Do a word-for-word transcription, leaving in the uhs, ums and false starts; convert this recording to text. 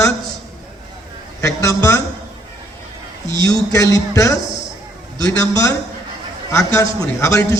গাছ এক number eucalyptus, দুই নাম্বার আকাশমণি। আবার একটু।